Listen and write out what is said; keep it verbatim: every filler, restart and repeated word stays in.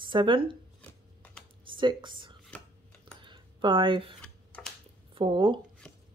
Seven, six, five, four,